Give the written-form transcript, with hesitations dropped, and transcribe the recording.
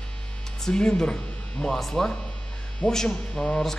Цилиндр масла. В общем,